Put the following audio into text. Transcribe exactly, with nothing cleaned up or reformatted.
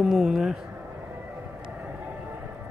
Comune.